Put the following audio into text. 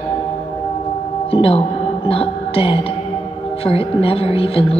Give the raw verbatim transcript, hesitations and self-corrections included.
No, not dead, for it never even